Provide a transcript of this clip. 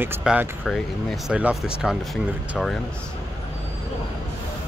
Mixed bag creating this. They love this kind of thing, the Victorians.